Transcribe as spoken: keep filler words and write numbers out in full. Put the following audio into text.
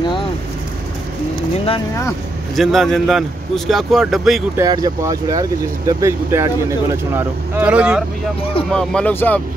जिंदा नहीं ना। जिंदा जिंदा न। उसके आखो डब्बे ही को टाइट जा पा छुड़ा यार कि जिस डब्बे को टाइट ये निकल छुना रो। चलो जी मलक साहब।